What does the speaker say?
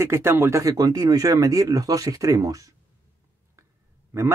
Que está en voltaje continuo y yo voy a medir los dos extremos. Me